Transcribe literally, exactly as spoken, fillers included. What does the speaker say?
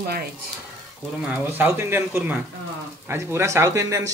ହେଇଛି। କୁର୍ମା ଓ south Indian korma. ହଁ। ଆଜି ପୁରା ସାଉଥ ଇଣ୍ଡିଆନ।